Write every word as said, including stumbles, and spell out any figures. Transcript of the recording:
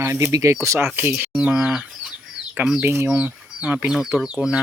Ibibigay ko sa aking mga kambing yung mga pinutol ko na.